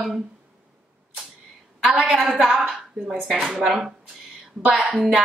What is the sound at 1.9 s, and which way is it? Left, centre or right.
Speech, right.